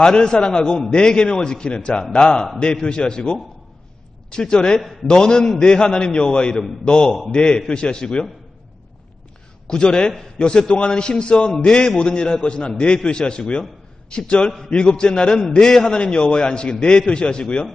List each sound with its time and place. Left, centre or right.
0.0 s a man's voice: centre
9.6 s a man's voice: centre